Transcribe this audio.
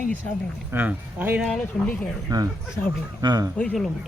வாங்கி சாப்பிட்ருக்கேன். வாயினால சொல்லி சாப்பிட்ருக்கேன். பொய் சொல்ல மாட்டேன்.